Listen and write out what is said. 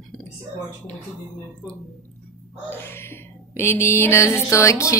Esse corte ficou muito lindo, né? Ficou lindo. Meninas, estou aqui.